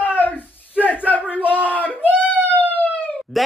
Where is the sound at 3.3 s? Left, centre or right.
Centre.